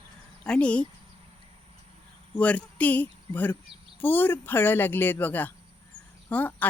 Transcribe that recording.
आणि वरती भरपूर फळं लागली आहेत बघा. हं.